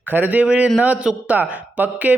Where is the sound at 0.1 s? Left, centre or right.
Right.